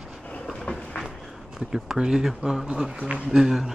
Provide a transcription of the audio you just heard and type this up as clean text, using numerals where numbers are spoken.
Break your pretty heart like I did.